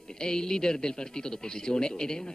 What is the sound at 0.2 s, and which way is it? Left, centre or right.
Speech, left.